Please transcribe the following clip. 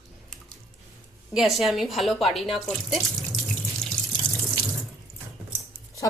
গ্যাসে আমি ভালো পারি না করতে। সব।